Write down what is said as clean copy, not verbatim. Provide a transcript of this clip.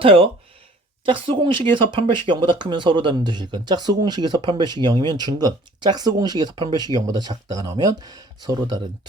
같아요. 짝수 공식에서 판별식 0보다 크면 서로 다른 두 실근, 짝수 공식에서 판별식 0이면 중근, 짝수 공식에서 판별식 0보다 작다가 나오면 서로 다른